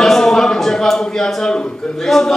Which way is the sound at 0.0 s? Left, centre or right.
Centre.